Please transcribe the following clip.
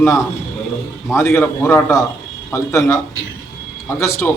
మాదిగల పోరాట ఫలితంగా ఆగస్టు.